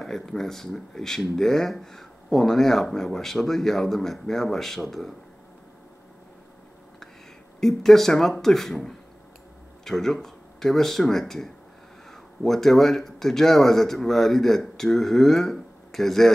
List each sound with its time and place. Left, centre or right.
0.0 s speech: centre
7.6 s speech: centre